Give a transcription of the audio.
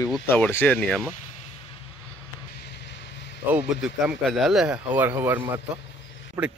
ઉતાવળ છે નહીં આમાં. આવું બધું કામકાજ હાલે સવાર સવારમાં. તો આપણી.